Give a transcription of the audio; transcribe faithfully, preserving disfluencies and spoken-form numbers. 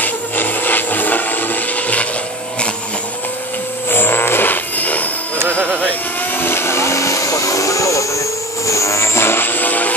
เฮ้ยเฮ้ยเฮ้ย กดมันโหลดนะเนี่ย